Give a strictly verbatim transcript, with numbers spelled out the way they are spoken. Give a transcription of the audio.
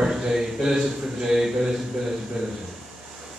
Today, billeted for the day, billeted, billeted, billeted.